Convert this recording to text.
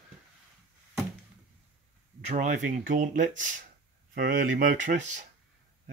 Driving gauntlets for early motorists.